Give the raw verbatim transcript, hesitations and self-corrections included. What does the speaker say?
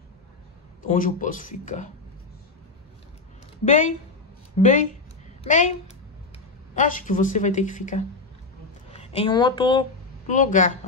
Onde eu posso ficar? Bem, bem, bem. Acho que você vai ter que ficar em um outro lugar.